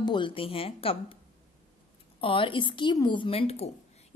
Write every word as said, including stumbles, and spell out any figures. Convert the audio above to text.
बोलते हैं, कब। और इसकी मूवमेंट को।